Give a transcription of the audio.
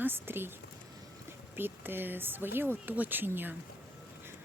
Настрій, під своє оточення.